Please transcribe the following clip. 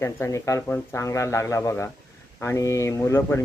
त्यांचा निकाल पण चांगला लागला बघा आणि मुलं पण.